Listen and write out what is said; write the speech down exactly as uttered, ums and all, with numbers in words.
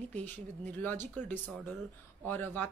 Patient with neurological disorder or a